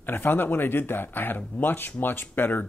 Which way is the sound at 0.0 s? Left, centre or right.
Left.